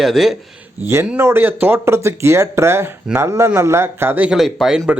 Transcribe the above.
என்னுடைய தோற்றத்துக்கு ஏற்ற நல்ல நல்ல கதைகளை பயன்படுத்தி.